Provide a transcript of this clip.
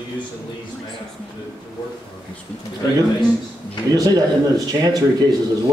Using Lee's map to work from. You'll see that in those chancery cases as well.